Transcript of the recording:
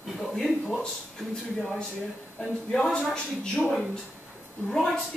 We've got the inputs coming through the eyes here, and the eyes are actually joined right